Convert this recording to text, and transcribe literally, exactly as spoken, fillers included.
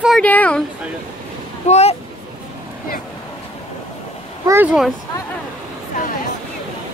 Far down. What? Where's one? Uh-uh.